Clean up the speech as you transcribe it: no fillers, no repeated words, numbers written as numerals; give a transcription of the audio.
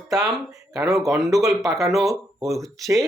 করতাম, কেন গণ্ডগোল পাকানো হচ্ছে।